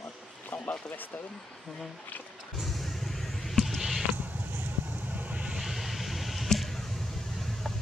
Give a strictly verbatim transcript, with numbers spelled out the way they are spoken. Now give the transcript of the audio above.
ចង់បើកទៅ Western។